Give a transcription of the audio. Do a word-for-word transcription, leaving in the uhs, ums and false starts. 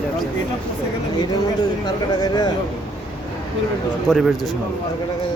এটা পচে গেলে এটার মধ্যে তার কাটা। পরিবেশ দূষণ হবে। তার কাটা।